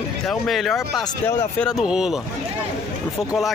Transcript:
É o melhor pastel da Feira do Rolo. Não for colar.